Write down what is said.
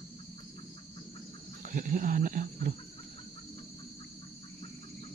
Kayaknya anak ya, bro.